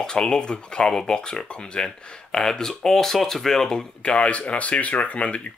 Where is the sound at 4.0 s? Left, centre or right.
Left.